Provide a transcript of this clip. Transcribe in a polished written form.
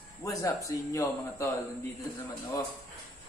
What's up sa inyo, mga tol? Nandito na naman ako.